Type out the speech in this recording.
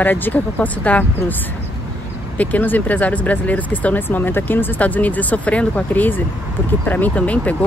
A dica que eu posso dar para os pequenos empresários brasileiros que estão nesse momento aqui nos Estados Unidos e sofrendo com a crise, porque para mim também pegou.